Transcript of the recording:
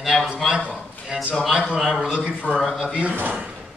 And that was Michael. And so Michael and I were looking for a vehicle.